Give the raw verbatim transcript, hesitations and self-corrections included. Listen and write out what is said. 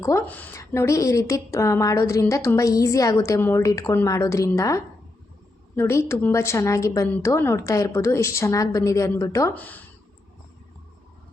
ನೋಡಿ, ಈ ರೀತಿ ಮಾಡೋದ್ರಿಂದ ತುಂಬ ಈಸಿ ಆಗುತ್ತೆ ಮೋಲ್ಡ್ ಇಟ್ಕೊಂಡು ಮಾಡೋದ್ರಿಂದ. ನೋಡಿ, ತುಂಬ ಚೆನ್ನಾಗಿ ಬಂತು. ನೋಡ್ತಾ ಇರ್ಬೋದು ಎಷ್ಟು ಚೆನ್ನಾಗಿ ಬಂದಿದೆ ಅಂದ್ಬಿಟ್ಟು.